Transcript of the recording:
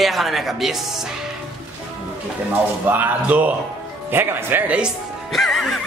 Terra na minha cabeça. O Luqueta é malvado. Pega mais verde, é isso?